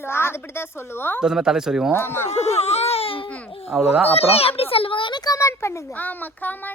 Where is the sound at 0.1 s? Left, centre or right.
Left.